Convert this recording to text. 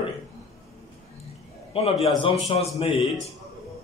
One of the assumptions made